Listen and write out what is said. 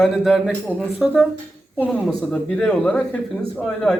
Yani dernek olunsa da olunmasa da birey olarak hepiniz ayrı ayrı.